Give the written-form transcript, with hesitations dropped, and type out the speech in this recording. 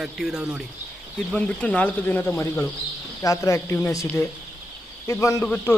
Active ಇದಾವೆ ನೋಡಿ. ಇದು ಬಂದುಬಿಟ್ಟು 4 ದಿನದ ಮರಿಗಳು, ಯಾವ ಥರ ಆ್ಯಕ್ಟಿವ್ನೆಸ್ ಇದೆ. ಇದು ಬಂದುಬಿಟ್ಟು.